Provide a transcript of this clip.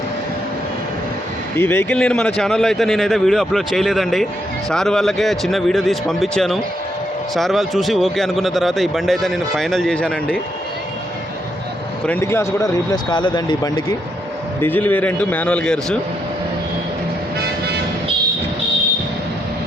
ఈ వెహికల్ నేను మన ఛానల్లో అయితే నేనైతే వీడియో అప్లోడ్ చేయలేదండి. సార్ వాళ్ళకే చిన్న వీడియో తీసి పంపించాను. సార్ వాళ్ళు చూసి ఓకే అనుకున్న తర్వాత ఈ బండి అయితే నేను ఫైనల్ చేశానండి. ఫ్రంట్ గ్లాస్ కూడా రీప్లేస్ కాలేదండి ఈ బండికి. Diesel variant, manual gears.